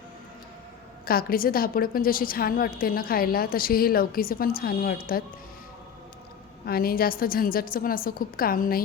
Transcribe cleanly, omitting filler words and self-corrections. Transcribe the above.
काकडीचे धापोळे पण जसे छान वाटते ना खायला, तसे हे लौकीचे पण छान वाटतात आणि जास्त झंझटचं पण असं खूप काम नाही.